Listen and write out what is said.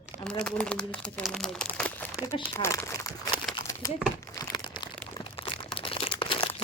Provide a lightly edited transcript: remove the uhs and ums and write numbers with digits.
আমরা বলবেন জিনিসটা কেমন হয়েছে। এটা একটা শার্ট, ঠিক আছে?